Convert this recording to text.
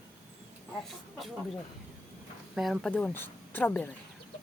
Strawberry. Meron pa doon, strawberry.